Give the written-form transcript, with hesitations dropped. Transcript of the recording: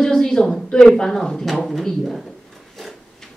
就是一种对烦恼的调伏力了。